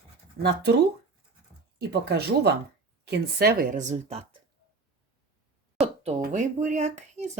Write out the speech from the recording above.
Натру і покажу вам кінцевий результат. Готовий буряк і